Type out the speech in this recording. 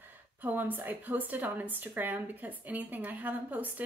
poems I posted on Instagram, because anything I haven't posted